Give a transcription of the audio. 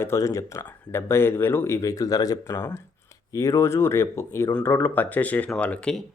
చెప్తున్నా. 75,000 ఈ వెహికల్ ధర చెప్తున్నాను. ఈరోజు రేపు ఈ 2 రోజులు పర్చేస్ చేసిన వాళ్ళకి.